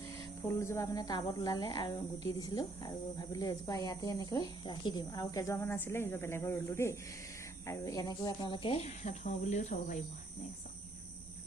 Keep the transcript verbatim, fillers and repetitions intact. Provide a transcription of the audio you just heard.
ফুলজোপা মানে টাবত ওলালে আৰু গুটি দিছিলোঁ আৰু ভাবিলোঁ এজোপা ইয়াতে এনেকৈ ৰাখি দিওঁ। আৰু কেইজোপামান আছিলে, সেইজোপা বেলেগৰ ৰুলোঁ দেই। আৰু এনেকৈ আপোনালোকে থওঁ বুলিও থ'ব পাৰিব। এনেকৈ চাওক।